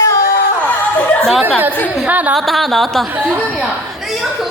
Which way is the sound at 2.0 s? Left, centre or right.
Right.